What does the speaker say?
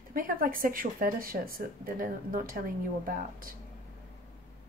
They may have like sexual fetishes that they're not telling you about.